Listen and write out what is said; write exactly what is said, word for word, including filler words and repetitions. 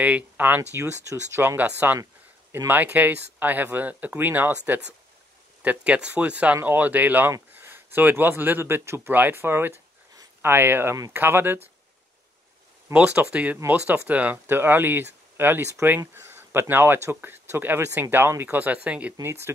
They aren't used to stronger sun. In my case, I have a, a greenhouse that's that gets full sun all day long, so it was a little bit too bright for it. I um, covered it most of the most of the, the early early spring, but now I took took everything down because I think it needs to.